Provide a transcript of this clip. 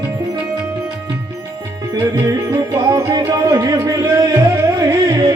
તેરી કૃપા બિના હી મિલે એક.